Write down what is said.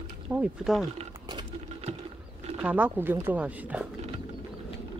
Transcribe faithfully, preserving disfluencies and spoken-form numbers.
어, 이쁘다. 가마 구경 좀 합시다.